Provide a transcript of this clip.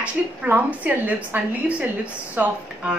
Actually plumps your lips and leaves your lips soft.